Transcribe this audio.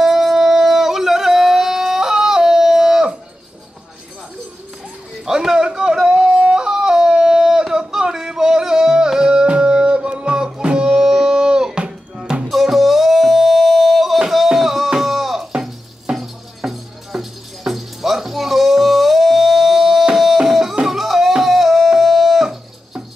ಉಲ್ಲರ ಅಣ್ಣರ್ ಕೊಡ ಜೊತ್ತಡಿ ಬಾರೆ ಬಲ್ಲ ಕುಲೋ ತೊಡೋ ಬರ್ಪುಂಡೋ.